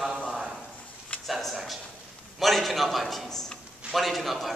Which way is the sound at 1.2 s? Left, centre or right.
Centre.